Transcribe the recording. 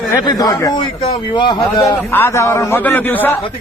ರೇಪಿದ ಬಗ್ಗೆ. ಸಾಮೂಹಿಕ ವಿವಾಹದ ಆದ ಅವರ ಮೊದಲ ದಿವಸ.